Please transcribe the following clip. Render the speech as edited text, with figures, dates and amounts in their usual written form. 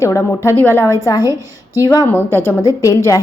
तेवढा मोठा दिवा लावायचा आहे किंवा मग त्याच्यामध्ये तेल जे आहे.